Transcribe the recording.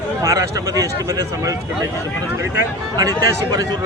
महाराष्ट्रामध्ये STमध्ये समावेश करण्याची शिफारस करीत आहे आणि त्या शिफारसीवर.